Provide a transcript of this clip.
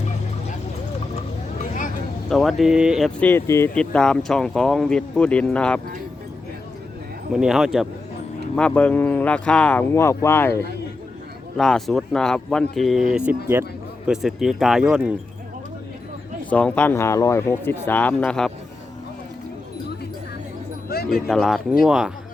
สวัสดี FC ที่ติดตามช่องของวิทย์ผู้ดินนะครับ มื้อนี้เราจะ มาเบิงราคางัวควาย ล่าสุดนะครับ วันที่ 17 พฤศจิกายน 2563 นะครับ ที่ตลาดงัว